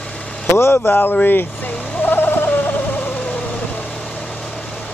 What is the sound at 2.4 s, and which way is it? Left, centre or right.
Owl, left.